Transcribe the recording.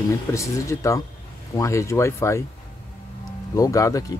Precisa de estar com a rede Wi-Fi logada aqui.